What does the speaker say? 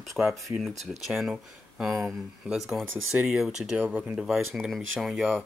Subscribe if you're new to the channel. Let's go into Cydia with your jailbroken device. I'm going to be showing y'all.